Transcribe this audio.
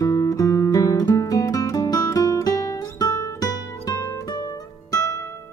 (no speech)